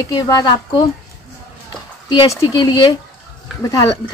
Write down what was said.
के बाद आपको टीएसटी के लिए बिठा।